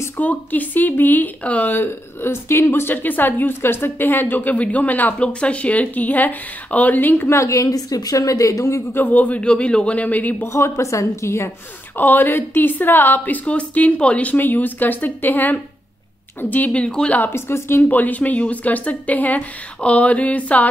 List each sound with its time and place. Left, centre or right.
0.2 s speech: left
7.3 s a woman's voice: left
9.0 s a man's voice: left
10.5 s a woman's voice: left
12.0 s speech: left
17.2 s a woman's voice: left
17.8 s speech: left